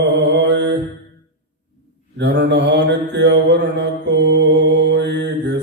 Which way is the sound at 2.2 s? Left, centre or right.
Right.